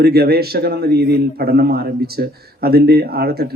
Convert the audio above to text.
ഒരു ഗവേഷകൻ എന്ന രീതിയിൽ പഠനം ആരംഭിച്ച് അതിന്റെ ആഴത്തട്ടിൽ.